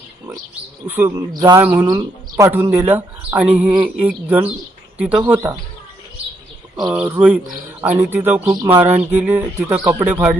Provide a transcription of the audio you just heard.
जा म्हणून पाठवून दिलं. आणि हे एक जण तिथं होता रोहित, आणि तिथं खूप मारहाण केली, तिथं कपडे फाडले.